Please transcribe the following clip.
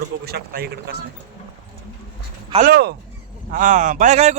बघू शकता इकडं कसं आहे. हॅलो, हा बाय काय.